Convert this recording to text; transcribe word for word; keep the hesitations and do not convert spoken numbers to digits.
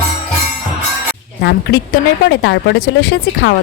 নাম কীর্তনের পরে তারপরে চলে এসেছি খাওয়া।